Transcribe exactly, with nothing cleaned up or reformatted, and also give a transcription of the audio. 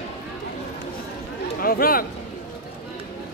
Vamos, Fran.